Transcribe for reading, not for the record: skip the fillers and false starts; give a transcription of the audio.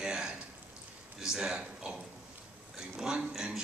Add is that a one engine.